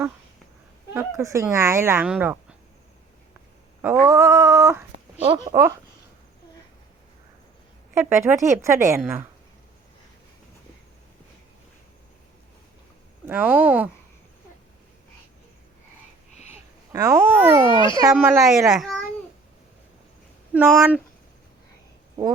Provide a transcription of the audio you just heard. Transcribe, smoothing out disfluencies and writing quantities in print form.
มันคือสิหงายหลังดอก โอ้ โอ้ โอ้ เฮ็ดไปทั่วทีปทั่วแดนเนาะ เอ้า เอ้า ทำอะไรล่ะ นอน